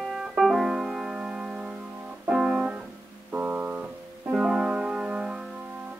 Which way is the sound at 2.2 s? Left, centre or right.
Centre.